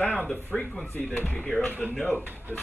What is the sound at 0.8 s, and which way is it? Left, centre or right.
Speech, left.